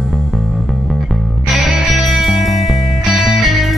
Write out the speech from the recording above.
(no speech)